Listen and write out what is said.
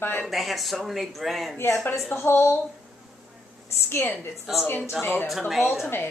They have so many brands. Yeah, but it's the whole skinned. It's the skinned tomato. The whole tomato.